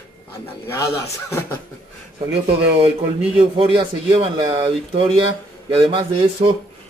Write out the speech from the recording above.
A nalgadas. Salió todo el colmillo Euforia, se llevan la victoria y además de eso,